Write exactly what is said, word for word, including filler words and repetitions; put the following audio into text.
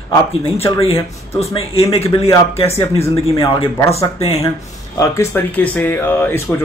आपकी नहीं चल रही है तो उसमें एमिकेबली आप कैसे अपनी ज़िंदगी में आगे बढ़ सकते हैं, किस तरीके से इसको जो।